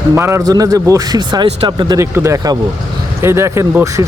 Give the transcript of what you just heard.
মারার জন্য যে বড়শির সাইজটা আপনাদের একটু দেখাবো। এই দেখেন বড়শির।